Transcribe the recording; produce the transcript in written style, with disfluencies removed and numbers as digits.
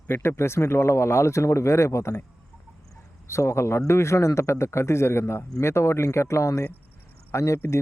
పెట్టే ప్రెస్ మీట్ల వల్ల వాళ్ళ ఆలోచనలు కూడా వేరైపోతున్నాయి. సో ఒక లడ్డు విషయంలో ఇంత పెద్ద కల్తీ జరిగిందా, మిగతా వాటిలో ఇంకెట్లా ఉంది అని చెప్పి.